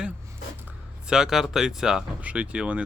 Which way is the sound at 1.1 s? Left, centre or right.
Centre.